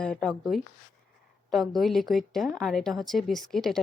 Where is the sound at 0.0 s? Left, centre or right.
Centre.